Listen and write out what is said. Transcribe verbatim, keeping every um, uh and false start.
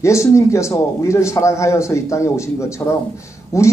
예수님께서 우리를 사랑하여서 이 땅에 오신 것처럼 우리